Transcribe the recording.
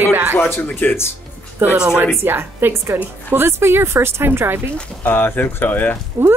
Cody's watching the kids. The little ones, yeah. Thanks, Cody. Will this be your first time driving? I think so, yeah. Woo!